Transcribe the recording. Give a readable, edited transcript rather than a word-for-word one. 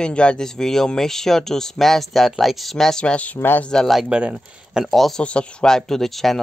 Enjoyed this video, make sure to smash that like, smash, smash, smash that like button, and also subscribe to the channel.